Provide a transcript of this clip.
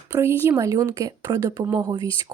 Про її малюнки, про допомогу військовим.